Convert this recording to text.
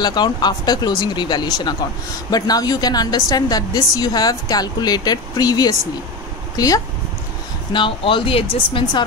Account after closing revaluation account. But now you can understand that this you have calculated previously. Clear? Now all the adjustments are